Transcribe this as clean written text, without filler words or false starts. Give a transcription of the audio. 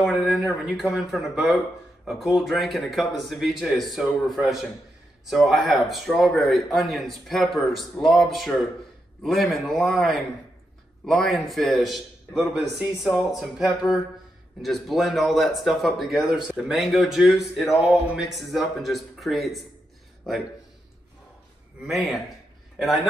Throwing it in there, when you come in from the boat, a cool drink and a cup of ceviche is so refreshing. So I have strawberry, onions, peppers, lobster, lemon, lime, lionfish, a little bit of sea salt, some pepper, and just blend all that stuff up together. So the mango juice, it all mixes up and just creates, like, man. And I know.